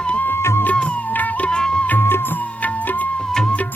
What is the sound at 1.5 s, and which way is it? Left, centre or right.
Music, centre.